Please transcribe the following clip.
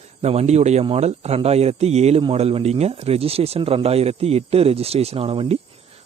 இந்த வண்டியுடைய model 2007 model வண்டிங்க. ரெஜிஸ்ட்ரேஷன் 2008 ரெஜிஸ்ட்ரேஷன் ஆன வண்டி.